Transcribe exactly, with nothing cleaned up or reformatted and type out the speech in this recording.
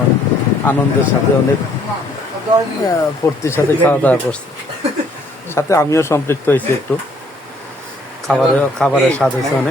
আনন্দের সাথে অনেক ফুর্তির সাথে খাওয়া দাওয়া করছে, সাথে আমিও সম্পৃক্ত হয়েছি একটু। খাবারের খাবারের স্বাদ হয়েছে অনেক।